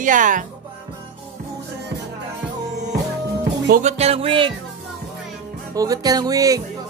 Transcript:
Yeah. Hugot ka ng wig. Hugot ka ng wig.